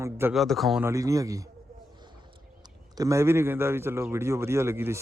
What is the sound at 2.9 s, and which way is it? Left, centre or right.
Speech, centre.